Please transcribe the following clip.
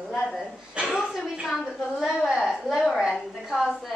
11. But also we found that the lower end, the cars